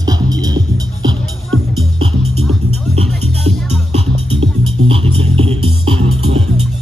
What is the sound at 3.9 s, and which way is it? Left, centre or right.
Music, right.